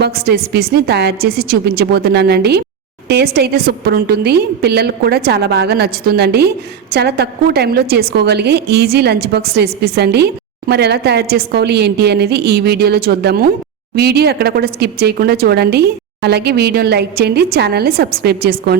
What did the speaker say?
Box రెసిపీస్ని తయారు చేసి చూపించబోతున్నానండి. Taste అయితే సూపర్ ఉంటుంది, పిల్లలకు కూడా చాలా బాగా నచ్చుతుందండి. చాలా తక్కువ టైంలో చేసుకోగలిగే easy lunch box recipes అండి. మరి ఎలా తయారు చేసుకోవాలి ఏంటి అనేది ఈ వీడియోలో చూద్దాము. వీడియో ఎక్కడ కూడా స్కిప్ చేయకుండా చూడండి. అలాగే వీడియోని లైక్ చేయండి, ఛానల్ని సబ్స్క్రైబ్ చేసుకోండి.